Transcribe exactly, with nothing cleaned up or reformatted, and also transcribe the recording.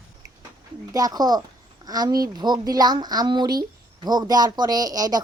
দেখো আমি ভোগ দিলাম আমমুড়ি। ভোগ দেওয়ার পরে এই দেখো।